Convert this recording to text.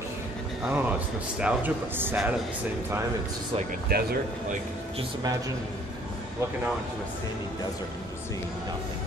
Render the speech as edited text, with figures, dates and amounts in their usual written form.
I don't know, it's nostalgia, but sad at the same time. It's just like a desert. Like, just imagine looking out into a sandy desert and just seeing nothing.